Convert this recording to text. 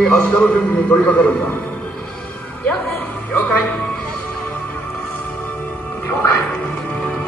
明日の準備に取り掛かるんだ。了解。了解。了解。